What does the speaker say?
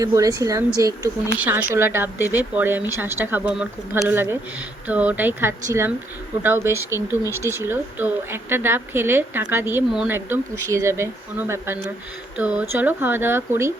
বলেছিলাম যে একটুকুনি শাঁসওয়ালা ডাব দেবে, পরে আমি শাঁসটা খাবো, আমার খুব ভালো লাগে। তো ওটাই খাচ্ছিলাম, ওটাও বেশ কিন্তু মিষ্টি ছিল। তো একটা ডাব খেলে টাকা দিয়ে মন একদম পুষিয়ে যাবে, কোনো ব্যাপার না। তো চলো খাওয়া দাওয়া করি।